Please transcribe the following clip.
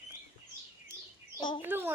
એટલું.